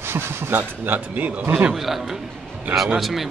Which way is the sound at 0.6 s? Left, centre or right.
Right.